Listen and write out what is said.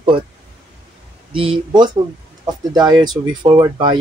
Input, the both of the diodes will be forward biased.